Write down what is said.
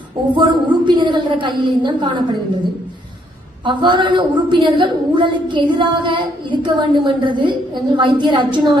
ஒவ்வொரு உறுப்பினர்கள கையிலும் தான் காணப்படுகின்றது. அவ்வாறான உறுப்பினர்கள் ஊழலுக்கு எதிராக இருக்க வேண்டும் என்றது எங்கள் வைத்தியர் அர்ச்சுனா.